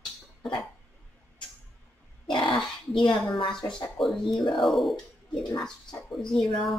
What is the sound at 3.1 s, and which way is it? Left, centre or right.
Speech, left.